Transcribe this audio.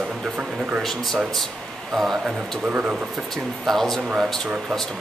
Different integration sites and have delivered over 15,000 racks to our customers.